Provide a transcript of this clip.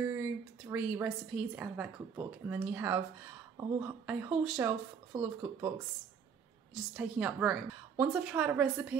2-3 recipes out of that cookbook, and then you have a whole shelf full of cookbooks just taking up room. Once I've tried a recipe,